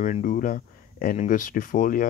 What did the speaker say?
Lavandula angustifolia.